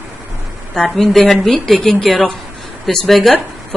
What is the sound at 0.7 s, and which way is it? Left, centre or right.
A woman's voice, centre.